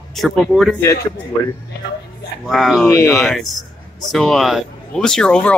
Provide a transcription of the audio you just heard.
Triple border? Yeah, triple border. Wow, Yeah. Nice. So, what was your overall